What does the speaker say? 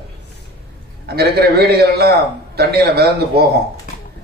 அங்க இருக்கிற வீடுகள் எல்லாம் தண்ணியில மிதந்து போகும்.